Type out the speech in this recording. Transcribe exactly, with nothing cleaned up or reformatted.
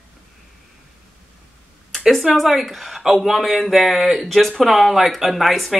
It smells like a woman that just put on like a nice fancy